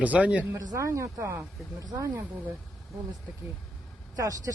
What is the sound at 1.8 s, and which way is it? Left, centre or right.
Speech, right.